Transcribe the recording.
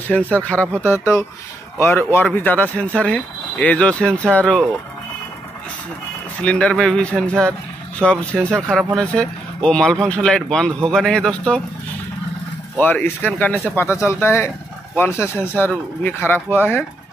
Sensor ख़राब होता है तो और भी ज़्यादा सेंसर है, ये जो सेंसर सिलेंडर में भी सेंसर, सब सेंसर ख़राब होने से वो मालफंक्शन लाइट बंद होगा नहीं दोस्तों। और स्कैन करने से पता चलता है कौन सा सेंसर भी ख़राब हुआ है।